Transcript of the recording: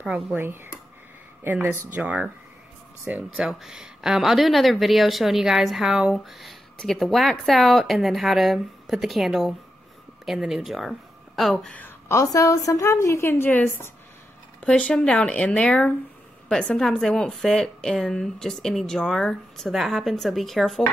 Probably in this jar soon. So I'll do another video showing you guys how to get the wax out and then how to put the candle in the new jar. Oh, also, sometimes you can just push them down in there, but sometimes they won't fit in just any jar. So that happens, so be careful.